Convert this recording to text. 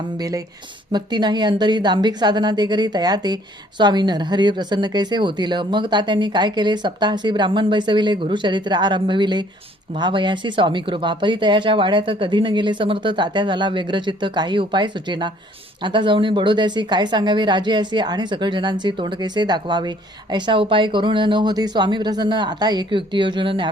आरंभिले. भक्ती नाही अंतरी, दांभिक साधना ते करी, तया ते स्वामी नरहरी प्रसन्न कैसे होतील? मग तात्यांनी काय केले? सप्ताहासी ब्राह्मण बैसविले, गुरुचरित्र आरंभविले. व्हावयासी स्वामी कृपा. परितयाच्या वाड्यात कधी न गेले समर्थ. तात्या झाला व्यग्रचित्त, काही उपाय सुचेना. आता जाऊन बडोद्यासी काय सांगावे राजेयासी आणि सकळ जनांसी तोंड कैसे दाखवावे? ऐसा उपाय करून न होती स्वामी प्रसन्न. आता एक युक्ती योजून.